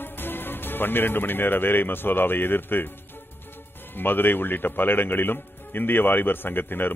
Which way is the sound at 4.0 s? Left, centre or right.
Left.